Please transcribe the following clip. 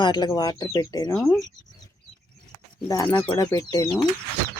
వాటికి వాటర్ పెట్టాను, దానా కూడా పెట్టాను.